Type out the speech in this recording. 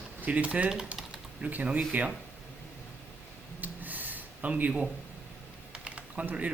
Delete 이렇게 넘길게요. 넘기고 컨트롤 1.